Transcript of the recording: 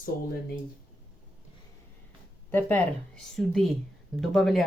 Солений. Тепер сюди додаю.